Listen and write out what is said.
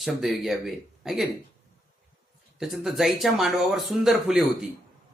शब्दयोगी अव्यय आहे की नाही? त्याच्यानंतर जाईच्या मांडवावर सुंदर फुले होती.